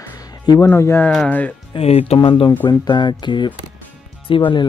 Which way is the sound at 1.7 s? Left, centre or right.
Left.